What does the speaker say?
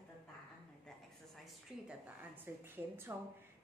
的答案来的，exercise 3 的答案，所以填充。